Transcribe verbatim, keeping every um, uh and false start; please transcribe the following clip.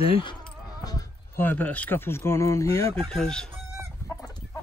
Do. Quite a bit of scuffles going on here because.